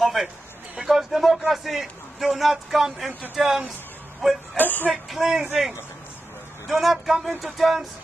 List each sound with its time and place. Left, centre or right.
0.0 s a man's voice: centre
4.6 s speech: left
4.9 s speech: centre
6.7 s speech: centre